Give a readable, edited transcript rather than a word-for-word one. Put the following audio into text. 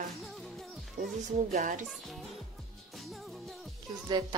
Todos os lugares. Aqui os detalhes.